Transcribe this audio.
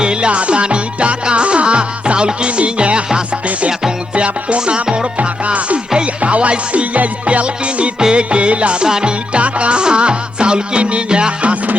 গেলা দানি টাকা, চাউল কিনিয়ে হাসতে দেখো জ্যাপ কোনা মোর ফাঁকা। এই হাওয়াই পিঁয়াজ তেল কিনিতে গেলা দানি টাকা, চাউল কিনিয়ে হাসতে।